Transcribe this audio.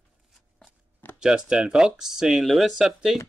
Justin Faulk, St. Louis update.